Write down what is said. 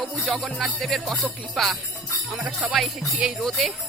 প্রভু জগন্নাথ দেবের কত কৃপা, আমরা সবাই এসেছি এই রোদে।